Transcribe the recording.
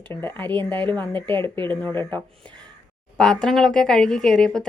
അരി എന്തായാലും വന്നിട്ടേ അടുപ്പിടുന്നുള്ളൂ കേട്ടോ. പാത്രങ്ങളൊക്കെ കഴുകി കയറിയപ്പോൾ.